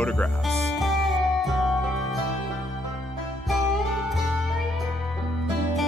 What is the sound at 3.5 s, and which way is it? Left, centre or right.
Music, centre.